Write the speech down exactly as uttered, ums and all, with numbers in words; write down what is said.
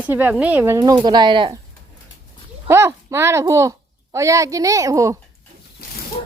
สิแบบนี้มันนุ่งตัวใดแหละ เฮ้ยมาแล้วผู้เอายากินนี่ผู้